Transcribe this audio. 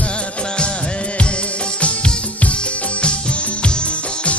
आता है।